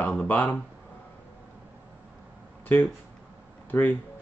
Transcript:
On the bottom. 2, 3.